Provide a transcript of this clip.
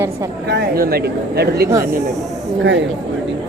काय? Pneumatic, hydraulic, pneumatic. काय?